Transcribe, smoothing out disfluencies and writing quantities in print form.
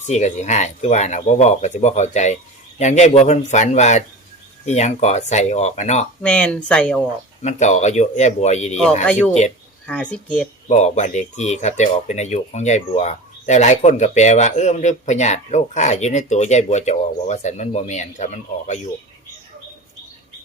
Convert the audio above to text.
ซี่ก็สิให้คือว่าน่ะบ่บอกก็สิบ่เข้าใจ อย่างยายบัวเพิ่นฝันว่าอีหยังเกาะใส่ออกอะเนาะ แม่นใส่ออก มันก็ออกอายุยายบัวอีหลี ออกอายุ 57 57 บ่ออกบ้านเลขที่ครับแต่ออกเป็นอายุของยายบัว แต่หลายคนก็แปลว่าเออมันเรื่องพยาธิโรคค่าอยู่ในตัวยายบัวจะออกว่าว่าสันมันบ่แม่นครับมันออกอายุ